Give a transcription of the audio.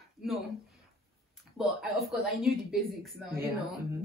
No. But of course, I knew the basics now, you know.